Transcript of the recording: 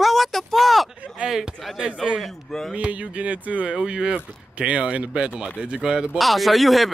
Bro, what the fuck? Hey, they said, know you, bro. Me and you get into it. Who you helping? Cam in the bathroom. They just gonna have the Oh, so you helping?